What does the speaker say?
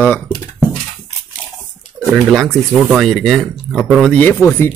ரெண்டு long size note வாங்கியிருக்கேன். அப்புறம் வந்து A4 seat.